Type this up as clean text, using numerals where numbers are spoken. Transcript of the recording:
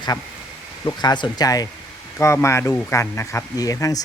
ครับ ลูกค้าสนใจก็มาดูกันนะครับ EX